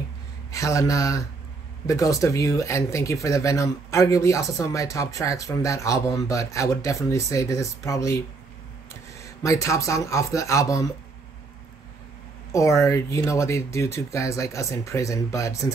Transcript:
Helena, The Ghost of You, and Thank You for the Venom. Arguably also some of my top tracks from that album, but I would definitely say this is probably my top song off the album, or You Know What They Do to Guys Like Us in Prison. But since